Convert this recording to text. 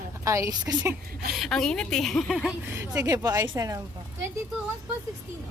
Ice kasi ang init eh. Sige po, ice na lang po. 22 ounce po, 16.